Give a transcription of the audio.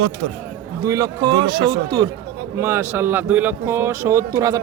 70। 2,70,000। মাশাল্লাহ, 2,70,000।